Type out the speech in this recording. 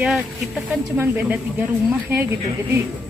Ya kita kan cuma beda 3 rumah ya gitu, jadi.